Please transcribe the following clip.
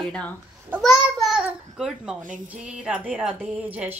Good morning जी, राधे राधे, जय।